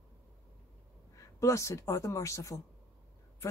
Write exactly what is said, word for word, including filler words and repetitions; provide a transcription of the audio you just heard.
Blessed are the merciful, for